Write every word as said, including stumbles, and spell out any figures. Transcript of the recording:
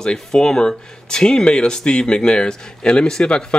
A former teammate of Steve McNair's. And let me see if I can find.